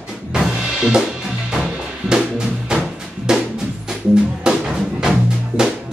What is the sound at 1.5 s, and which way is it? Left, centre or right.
Music, centre.